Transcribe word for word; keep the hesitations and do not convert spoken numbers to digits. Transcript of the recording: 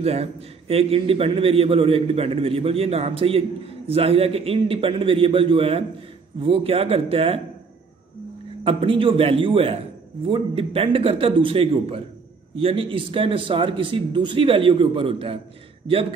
हैं, एक independent variable और एक डिपेंडेंट वेरिएबल। ये नाम से ही जाहिर है कि इंडिपेंडेंट वेरिएबल जो है वो क्या करता है, अपनी जो वैल्यू है वो डिपेंड करता है दूसरे के ऊपर, यानी इसका इन्हिसार किसी दूसरी वैल्यू के ऊपर होता है। जब।